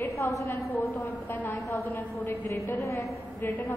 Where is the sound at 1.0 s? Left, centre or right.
Left.